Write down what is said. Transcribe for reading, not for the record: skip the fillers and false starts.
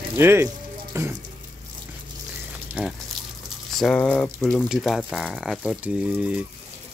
Nah, sebelum ditata atau di